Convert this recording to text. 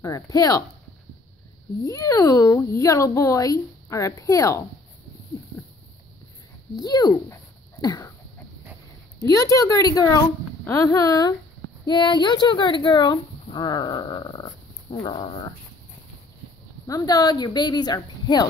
Are a pill. You, yellow boy, are a pill. You. You too, Gertie girl. Uh-huh. Yeah, you too, Gertie girl. Mom dog, your babies are pills.